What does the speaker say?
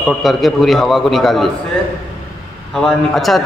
Out करके पूरी हवा को निकाल दी। से हवा निकाल। अच्छा।